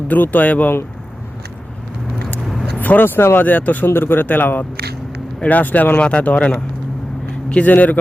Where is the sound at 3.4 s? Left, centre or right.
Left.